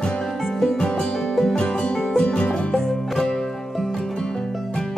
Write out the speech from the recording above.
(no speech)